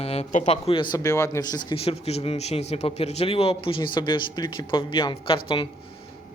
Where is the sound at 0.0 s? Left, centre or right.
Left.